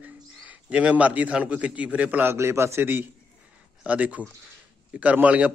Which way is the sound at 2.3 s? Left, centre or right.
Right.